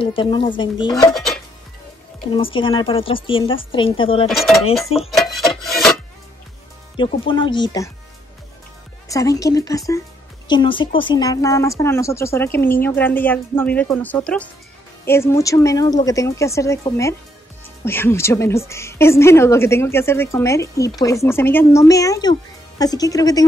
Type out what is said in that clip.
El Eterno las bendiga. Tenemos que ganar para otras tiendas. $30 parece. Yo ocupo una ollita. ¿Saben qué me pasa? Que no sé cocinar nada más para nosotros. Ahora que mi niño grande ya no vive con nosotros, es mucho menos lo que tengo que hacer de comer. Oigan, mucho menos. Es menos lo que tengo que hacer de comer. Y pues, mis amigas, no me hallo. Así que creo que tengo